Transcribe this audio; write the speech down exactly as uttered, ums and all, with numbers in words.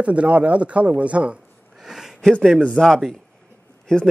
Different than all the other color ones, huh? His name is Zabi. His